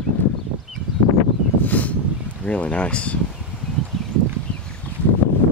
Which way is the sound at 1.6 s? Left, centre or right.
Left.